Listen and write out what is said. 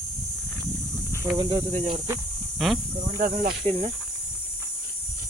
करवंद होतं त्याच्यावरती. हम्म? करवंद अजून लागतील ना?